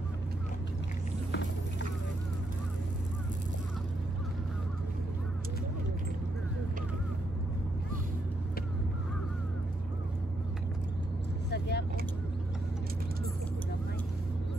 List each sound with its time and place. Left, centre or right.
1.3 s vehicle: left
11.5 s vehicle: left